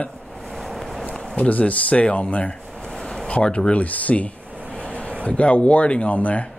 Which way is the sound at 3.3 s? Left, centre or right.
Left.